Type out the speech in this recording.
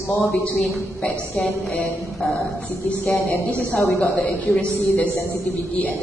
More between PET scan and CT scan, and this is how we got the accuracy, the sensitivity, and the